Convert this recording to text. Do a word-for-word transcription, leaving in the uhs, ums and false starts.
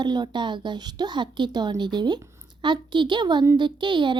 ಲೋಟ ಆಗೋಷ್ಟು ಅಕ್ಕಿ ತೊಗೊಂಡಿದ್ದೀವಿ. ಅಕ್ಕಿಗೆ ಒಂದಕ್ಕೆ ಎರಡು.